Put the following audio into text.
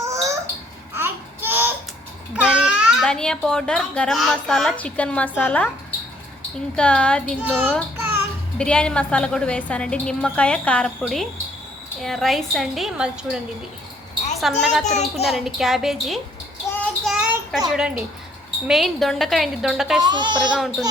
ధనియా powder, garam masala, chicken masala, ఇంకా దీంట్లో బిర్యానీ మసాలా కూడా వేసానండి. నిమ్మకాయ, కారపొడి, రైస్ అండి. మళ్ళీ చూడండి, ఇది సన్నగా తురుముకున్నారండి క్యాబేజీ. ఇక్కడ చూడండి, మెయిన్ దొండకాయ అండి. దొండకాయ సూపర్గా ఉంటుంది.